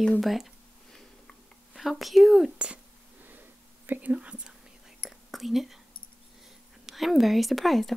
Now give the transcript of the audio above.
You, but how cute. Freaking awesome. You like clean it. I'm very surprised.